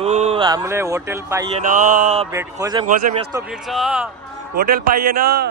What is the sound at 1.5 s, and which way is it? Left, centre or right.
Mantra, right.